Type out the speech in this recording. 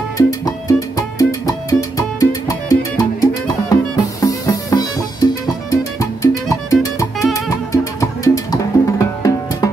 (no speech)